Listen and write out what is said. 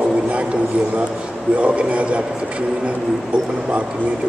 We're not going to give up. We organized after Katrina. We opened up our community.